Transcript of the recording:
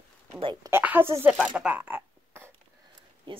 Like, it has a zip at the back.